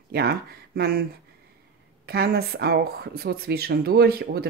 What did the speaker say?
Ja, man kann es auch so zwischendurch oder